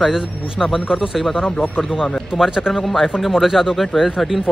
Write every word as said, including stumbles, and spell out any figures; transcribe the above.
Prices पूछना बंद कर दो, सही बता रहा हूँ, ब्लॉक कर दूंगा मैं। तुम्हारे चक्कर में आईफोन के मॉडल याद हो गए twelve, thirteen.